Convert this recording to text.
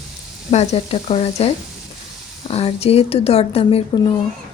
বাজারটা করা যায়। আর যেহেতু দরদামের কোনো